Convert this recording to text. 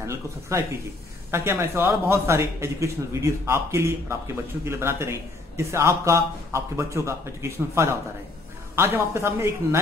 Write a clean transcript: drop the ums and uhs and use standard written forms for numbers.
Channel को subscribe कीजिए ताकि हम ऐसे और बहुत सारे एजुकेशनल वीडियोस आपके लिए और आपके बच्चों के लिए बनाते रहें, जिससे आपका, आपके बच्चों का एजुकेशनल फायदा होता रहे। आज हम आपके सामने एक नए